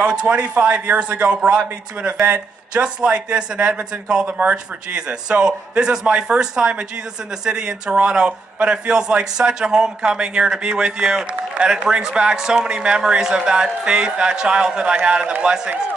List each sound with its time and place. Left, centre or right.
0.0 s speech: right